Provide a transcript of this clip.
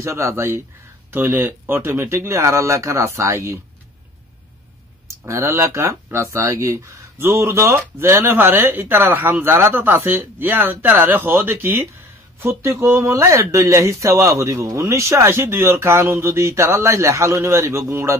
Decór razaye, tóile automatically añárálla ekkán rasta aigiyói. Añárálla ekkán rasta aigiyói. Zur do, zeéne fare, ítarar ham zará tót asé, yían ítarare hoó de ki, fottí koumolla ek dhoilla hissá ówa foribó. 1982-or kanun zodi ítarálla lehá loi no faribó, guñça